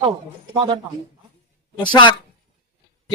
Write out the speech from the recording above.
পোশাক।